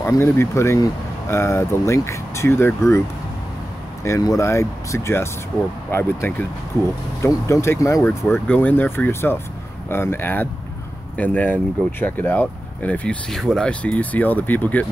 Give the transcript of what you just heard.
I'm going to be putting the link to their group and what I suggest, or I would think is cool. Don't take my word for it. Go in there for yourself. Add, and then go check it out. And if you see what I see, you see all the people getting